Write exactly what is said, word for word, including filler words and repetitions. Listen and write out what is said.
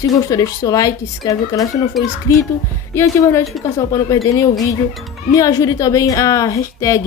Se gostou, deixe seu like, se inscreve no canal se não for inscrito e ativa a notificação para não perder nenhum vídeo. Me ajude também a hashtag.